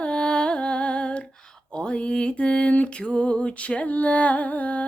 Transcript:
Oydin ko'chalar.